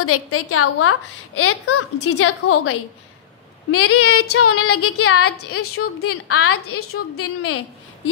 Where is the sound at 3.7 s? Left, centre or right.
Left.